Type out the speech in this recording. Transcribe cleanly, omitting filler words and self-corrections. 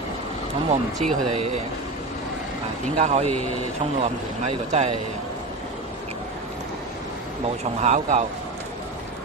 咁我唔知佢哋啊點解可以沖到咁甜咧？呢個真係無從考究。